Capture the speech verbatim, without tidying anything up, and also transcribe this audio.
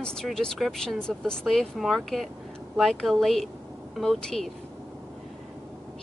Through descriptions of the slave market like a leitmotif.